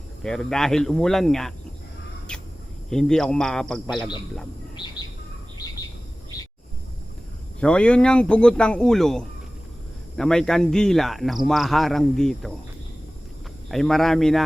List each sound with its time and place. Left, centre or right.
0.2 s speech: centre
2.3 s a sound: centre
2.9 s speech: centre
7.6 s speech: centre
13.7 s speech: centre